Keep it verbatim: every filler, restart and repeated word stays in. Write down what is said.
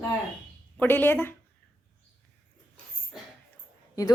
ಕೊಡಿಲಿ ಅದ. ಇದು.